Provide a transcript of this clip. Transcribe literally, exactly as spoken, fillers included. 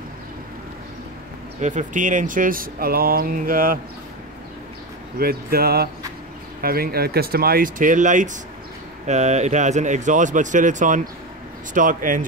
With fifteen inches along uh, with uh, having uh, customized tail lights. Uh, it has an exhaust, but still it's on stock engine.